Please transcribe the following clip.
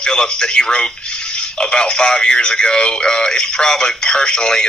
Phillips that he wrote about 5 years ago. It's probably personally